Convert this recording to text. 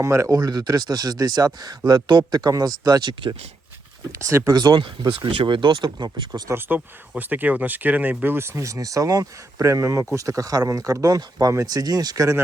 Камери огляду 360, LED-оптика у нас, датчики сліпих зон, безключовий доступ, кнопочку старт-стоп. Ось такий у нас шкіряний білосніжний салон, преміум акустика Harman Kardon, пам'ять сидінь, шкіряне.